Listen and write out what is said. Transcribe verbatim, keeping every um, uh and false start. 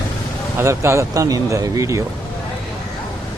அதற்காகத்தான் இந்த வீடியோ.